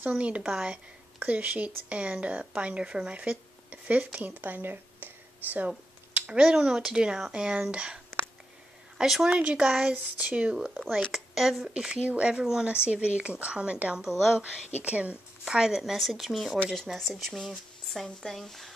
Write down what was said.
Still need to buy clear sheets and a binder for my 15th binder. So I really don't know what to do now, and I just wanted you guys to, like, if you ever want to see a video, you can comment down below. You can private message me or just message me, same thing.